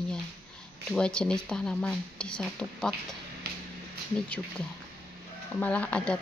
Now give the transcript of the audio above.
Dua jenis tanaman di satu pot. Ini juga malah ada.